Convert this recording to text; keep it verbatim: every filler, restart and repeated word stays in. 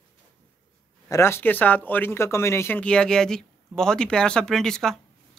Rust के साथ orange का कॉम्बिनेशन किया गया है जी। बहुत ही प्यारा सा प्रिंट इसका।